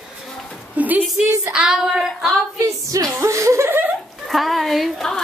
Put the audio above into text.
This is our office room. Hi.